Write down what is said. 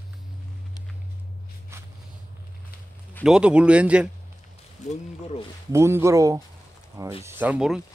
요것도 블루 엔젤? 문그로. 문그로. 아, 잘 모르.